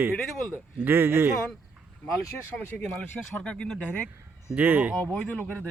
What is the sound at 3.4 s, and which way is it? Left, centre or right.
Speech, centre.